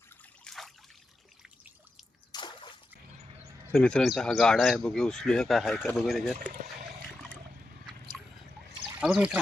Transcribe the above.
तर मित्रांनो, इथं हा गाडा आहे, बघूया उचलूया काय आहे का बघूया त्याच्यात. हा बघा मित्र.